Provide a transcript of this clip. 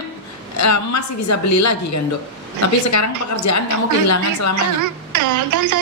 Masih bisa beli lagi kan, Dok? Tapi sekarang pekerjaan kamu kehilangan selamanya. Kan saya.